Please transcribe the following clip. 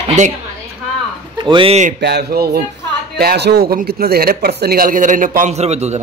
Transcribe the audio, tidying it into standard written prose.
देख। हाँ। ओए पैसों को हम कितना देख रहे, पर्स से निकाल के जरा इन्हें 500 रुपए दो जरा।